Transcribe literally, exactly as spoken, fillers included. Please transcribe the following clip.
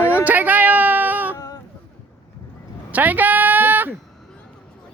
잘 가요. 잘 가.